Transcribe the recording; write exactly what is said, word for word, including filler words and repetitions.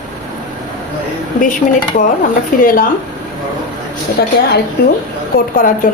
বিশ মিনিট পর আমরা ফিরে এলাম এটাকে আরেকটু কোট করার জন্য।